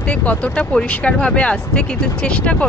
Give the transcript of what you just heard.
কতটা পরিষ্কারভাবে আসছে, কিন্তু চেষ্টা করব।